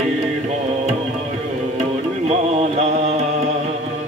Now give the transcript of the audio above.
বরণ মালা।